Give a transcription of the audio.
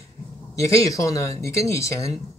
也可以说呢，你跟以前。